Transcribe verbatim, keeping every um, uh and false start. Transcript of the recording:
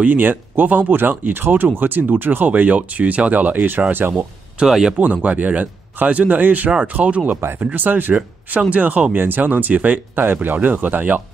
一年，国防部长以超重和进度滞后为由取消掉了 A 十二项目，这也不能怪别人。海军的 A 十二超重了百分之三十，上舰后勉强能起飞，带不了任何弹药。